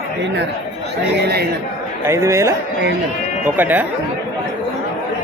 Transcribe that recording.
5,500. 5,500. ఒకటా?